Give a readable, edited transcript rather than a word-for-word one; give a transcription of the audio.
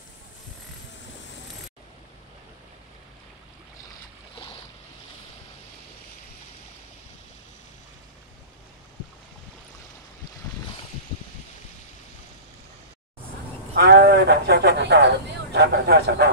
啊，两销赚不到，船长就要想办法。